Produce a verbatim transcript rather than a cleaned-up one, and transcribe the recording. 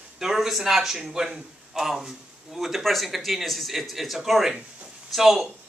The verb is in action when um, with the present continuous it's, it's, it's occurring. So.